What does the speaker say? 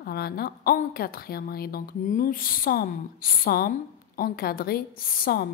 رانا en quatrième année. Donc nous sommes, sommes, encadré sommes.